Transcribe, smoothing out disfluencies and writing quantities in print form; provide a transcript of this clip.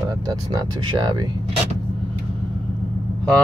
That's not too shabby.